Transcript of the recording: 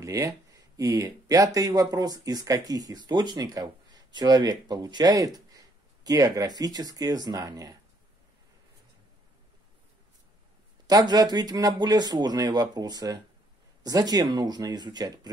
Земле? И пятый вопрос. Из каких источников человек получает географические знания? Также ответим на более сложные вопросы. Зачем нужно изучать